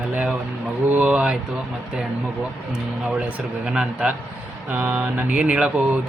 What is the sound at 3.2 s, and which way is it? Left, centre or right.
Speech, centre.